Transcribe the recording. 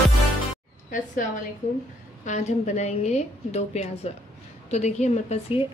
अस्सलाम वालेकुम। आज हम बनाएंगे दो प्याज़ा। तो देखिए हमारे पास ये